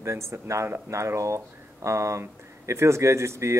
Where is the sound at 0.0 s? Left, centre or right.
Right.